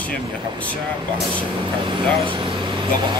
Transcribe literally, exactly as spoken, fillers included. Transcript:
Yahawashi, Bahashem Kakadash, Double.